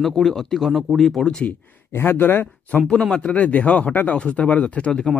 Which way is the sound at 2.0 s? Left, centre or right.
Left.